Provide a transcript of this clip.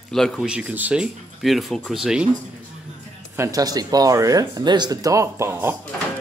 Local, as you can see, beautiful cuisine, fantastic bar area, and there's the dark bar.